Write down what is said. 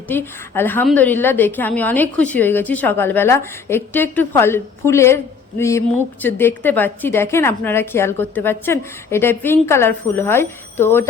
আলহামদুলিল্লাহ, দেখে আমি অনেক খুশি হয়ে গেছি। সকালবেলা একটু একটু ফুলের মুখ দেখতে পাচ্ছি, দেখেন আপনারা খেয়াল করতে পারছেন, এটা পিঙ্ক কালার ফুল হয়। তো ওটা।